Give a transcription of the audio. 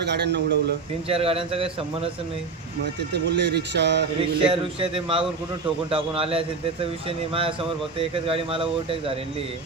गाड्यांना उडवलं. तीन चार गाड्यांचा काही संबंधच नाही. मग ते ते बोलले रिक्षा. रिक्षा रिक्षा ते मागून कुठून ठोकून टाकून आले असेल, त्याचा विषय नाही. माझ्यासमोर फक्त एकच गाडी मला ओव्हरटेक झालेली आहे.